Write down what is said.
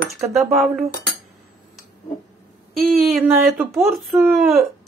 Добавлю. И на эту порцию